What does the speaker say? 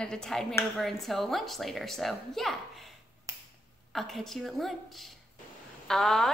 To tide me over until lunch later, so yeah, I'll catch you at lunch. All